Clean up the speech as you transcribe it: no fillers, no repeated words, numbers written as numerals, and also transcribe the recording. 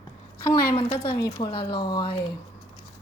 ข้างในมันก็จะมีโพลารอยด์